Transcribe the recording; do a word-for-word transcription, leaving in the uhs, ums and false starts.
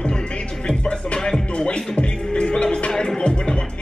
Doing major things, but it's a minor though. I used to pay for things, but that was time ago. When now I